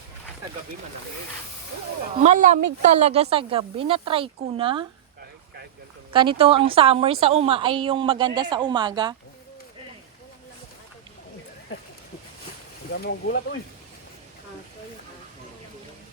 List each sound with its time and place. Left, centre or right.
2.1 s speech: right
6.1 s speech: centre
12.9 s speech: left